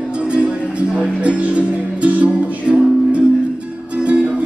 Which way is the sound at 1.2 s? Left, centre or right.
Right.